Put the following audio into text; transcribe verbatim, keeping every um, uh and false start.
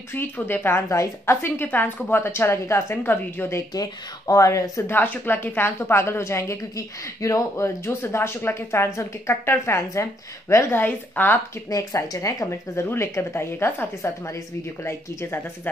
Treat for their fans eyes. Asim के fans को बहुत अच्छा लगेगा असिम का वीडियो देख के, और सिद्धार्थ शुक्ला के फैंस तो पागल हो जाएंगे क्योंकि you know जो सिद्धार्थ शुक्ला के फैंस हैं उनके कट्टर फैंस हैं। वेल गाइज, आप कितने एक्साइटेड हैं कमेंट्स में जरूर लिखकर बताइएगा। साथ ही साथ हमारे इस वीडियो को लाइक कीजिए, ज्यादा से ज्यादा।